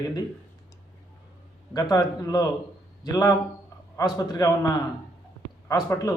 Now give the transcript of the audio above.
జరిగింది. గతంలో జిల్లా ఆసుపత్రిగా ఉన్న హాస్పిటల్.